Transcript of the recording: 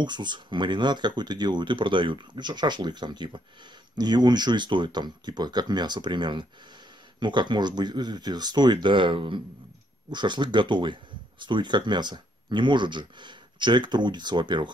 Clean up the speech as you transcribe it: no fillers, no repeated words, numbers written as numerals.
Уксус, маринад какой-то делают и продают. Шашлык там типа. И он еще и стоит там, типа, как мясо примерно. Ну, как может быть, стоит, да, шашлык готовый, стоить как мясо. Не может же. Человек трудится, во-первых.